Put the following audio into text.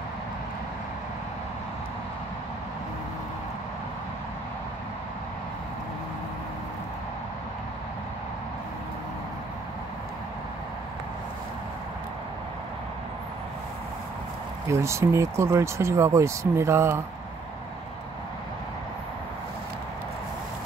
열심히 꿀을 채집하고 있습니다.